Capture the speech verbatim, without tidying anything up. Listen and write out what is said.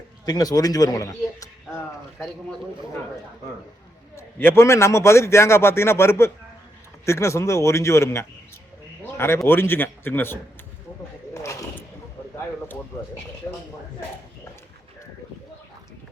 Thickness ஒரு inch வரும். எப்பவுமே நம்ம பகுதி தேங்காய் பார்த்தீங்கன்னா பருப்பு திக்னஸ் வந்து ஒரு இன்ச்சு வருங்க. நிறைய ஒரு இன்ச்சுங்க திக்னஸ். ஒரு காய் உள்ள போட்டுருவாரு.